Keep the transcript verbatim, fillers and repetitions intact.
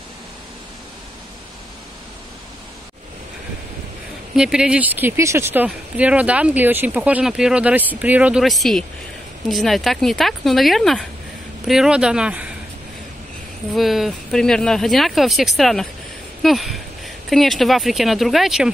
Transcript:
Мне периодически пишут, что природа Англии очень похожа на природу России, природу России. Не знаю, так, не так, но, наверное, природа, она в, примерно одинакова во всех странах. Ну, конечно, в Африке она другая, чем